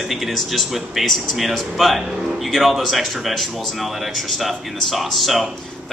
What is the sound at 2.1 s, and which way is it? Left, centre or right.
Speech, centre.